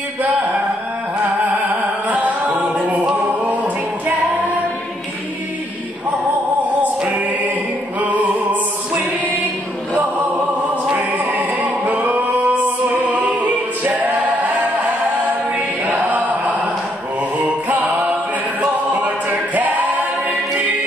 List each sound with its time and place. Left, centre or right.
2.0 s a capella: right
7.2 s music: right
10.9 s music: right
15.8 s chant: right
17.4 s music: right
18.6 s a capella: right